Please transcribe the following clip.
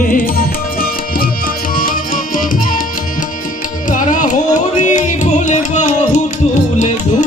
তারা হরি বলে বাহু তুলে।